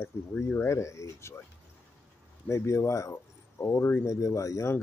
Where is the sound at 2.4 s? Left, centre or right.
Left.